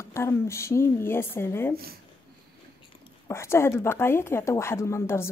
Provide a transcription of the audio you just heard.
مقرمشين يا سلام. وحتى هاد البقايا كيعطيو واحد المنظر.